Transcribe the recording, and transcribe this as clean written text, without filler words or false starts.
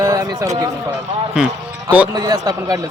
आम्ही चालू केलं पळायला. मध्ये जास्त आपण काढलं.